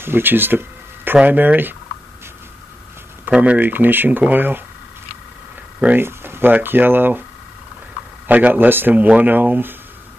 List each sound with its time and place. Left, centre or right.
0.0 s speech: right
3.3 s speech: centre
3.5 s speech: right
5.9 s a sound: right
6.5 s speech: right
8.3 s speech: right